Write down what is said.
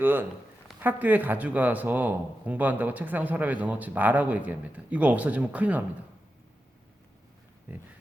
학교에 가져가서 공부한다고 책상 서랍에 넣어놓지 마라고 얘기합니다. 이거 없어지면 큰일 납니다. 예.